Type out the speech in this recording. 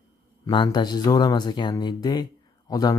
Montaji zo'r emas ekan deydi. Odamlar.